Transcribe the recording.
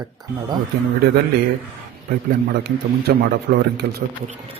Kannada. ಇವತ್ತಿನ ವಿಡಿಯೋದಲ್ಲಿ pipeline ಮಾಡೋಕ್ಕಿಂತ ಮುಂಚೆ ಮಾಡೋ ಫ್ಲೋರಿಂಗ್ ಕೆಲಸ ತೋರಿಸ್ಕೊಡ್ತೀನಿ.